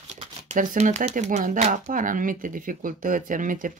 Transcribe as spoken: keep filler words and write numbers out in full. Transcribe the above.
Dar sănătate bună, da, apar anumite dificultăți, anumite